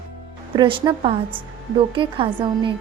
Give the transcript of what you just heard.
प्रश्न 5. डोके खाजवणे.